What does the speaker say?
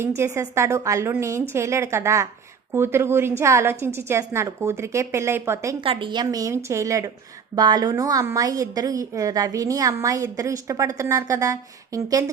ఏం చేసేస్తాడు? అల్లుడిని ఏం చేయలేడు కదా. కూతురు గురించి ఆలోచించి చేస్తున్నాడు. కూతురికే పెళ్ళి అయిపోతే ఇంకా డిఎం ఏం చేయలేడు. బాలును అమ్మాయి ఇద్దరు, రవిని అమ్మాయి ఇద్దరు ఇష్టపడుతున్నారు కదా, ఇంకెందుకు?